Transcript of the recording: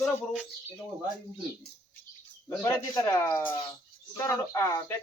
કરો પરો એટલે હું મારી ઉતરી. ફરજી તારા ઉતારો આ.